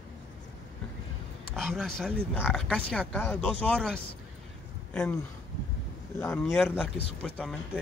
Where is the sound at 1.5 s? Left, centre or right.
Centre.